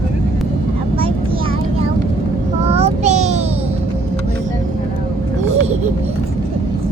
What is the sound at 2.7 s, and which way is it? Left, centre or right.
Child singing, centre.